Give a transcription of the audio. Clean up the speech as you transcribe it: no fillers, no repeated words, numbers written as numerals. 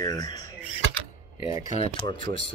Yeah, kind of torque twisted.